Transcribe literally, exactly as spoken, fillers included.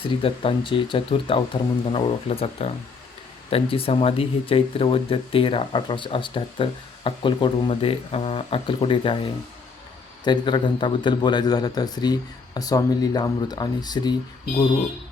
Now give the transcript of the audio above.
श्री दत्तांचे चतुर्थ अवतार म्हणून त्यांना ओळखलं जातं. त्यांची समाधी हे चैत्र वद्य तेरा अठराशे अठ्ठ्याहत्तर अक्कलकोटमध्ये अक्कलकोट येथे आहे. चरित्र ग्रंथाबद्दल बोलायचं झालं तर श्री स्वामी लीलामृत आणि श्री गुरु.